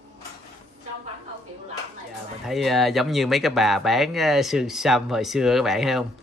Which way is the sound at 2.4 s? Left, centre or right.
Centre.